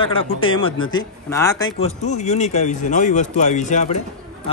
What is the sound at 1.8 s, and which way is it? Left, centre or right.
Speech, left.